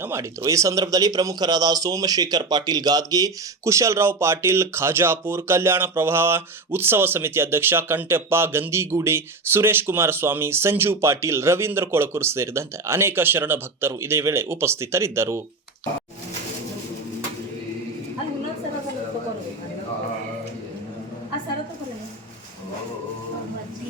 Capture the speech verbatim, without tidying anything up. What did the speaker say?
ಮಾಡಿದರು. ಈ ಸಂದರ್ಭದಲ್ಲಿ ಪ್ರಮುಖರಾದ ಸೋಮಶೇಖರ್ ಪಾಟೀಲ್ ಗಾದ್ಗಿ, ಕುಶಲ್ರಾವ್ ಪಾಟೀಲ್ ಖಾಜಾಪುರ್, ಕಲ್ಯಾಣ ಪ್ರಭಾವ ಉತ್ಸವ ಸಮಿತಿ ಅಧ್ಯಕ್ಷ ಕಂಟೆಪ್ಪ ಗಂದಿಗೂಡಿ, ಸುರೇಶ್ ಕುಮಾರ್ ಸ್ವಾಮಿ, ಸಂಜು ಪಾಟೀಲ್, ರವೀಂದ್ರ ಕೊಳಕೂರ್ ಸೇರಿದಂತೆ ಅನೇಕ ಶರಣ ಭಕ್ತರು ಇದೇ ವೇಳೆ ಉಪಸ್ಥಿತರಿದ್ದರು. ಅಲ್ಲಿ ಇನ್ನೊಂದು ಸರ ತಗೋರಿ, ಆ ಸರ ತಗೋರಿ.